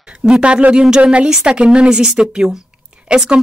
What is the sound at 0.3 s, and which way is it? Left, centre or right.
A woman's voice, right.